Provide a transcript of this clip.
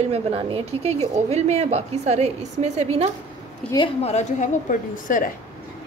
में बनानी है, ठीक है। ये ओवल में है, बाकी सारे इसमें से भी ना ये हमारा जो है वो प्रोड्यूसर है।